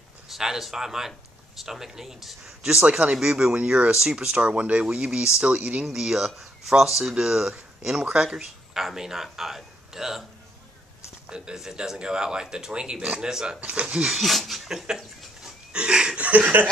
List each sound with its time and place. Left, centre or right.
0.3 s speech: centre
2.6 s speech: centre
5.9 s speech: centre
11.2 s speech: centre
13.3 s speech: centre
13.7 s speech: right
14.2 s a sound: centre
15.7 s a sound: centre
16.2 s speech: right